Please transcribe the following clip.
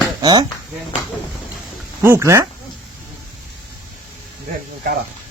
হ্যাঁ, পুক না? কারা?